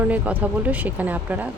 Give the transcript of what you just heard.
কথা বললো, সেখানে আপনারা।